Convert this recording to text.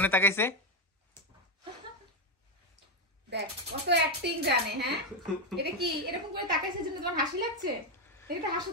তাকাইছে। দেখ কত অ্যাক্টিং জানে। হ্যাঁ, এটা কি এরকম করে তাকাইছে জন্য তোমার হাসি লাগছে? এটা হাসি।